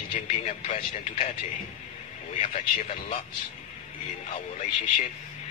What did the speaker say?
Xi Jinping and President Duterte, we have achieved a lot in our relationship.